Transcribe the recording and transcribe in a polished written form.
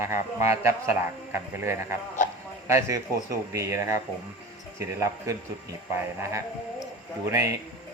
นะครับ มาจับสลากกันไปเลยนะครับ ได้ซื้อผู้สูกดีนะครับ ผมสิได้รับขึ้นสุดนี้ไปนะฮะ อยู่ใน